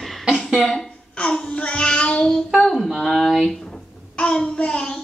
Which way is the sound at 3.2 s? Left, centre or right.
Centre.